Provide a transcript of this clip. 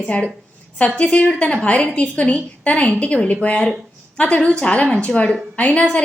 సత్యశీలుడు తన భార్యను తీసుకుని తన ఇంటికి వెళ్ళిపోయారు. అతడు చాలా మంచివాడు. అయినా సరే.